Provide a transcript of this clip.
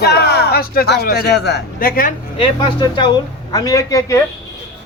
পাঁচটা চাউল আছে। দেখেন এই পাঁচটা চাউল আমি একে একে।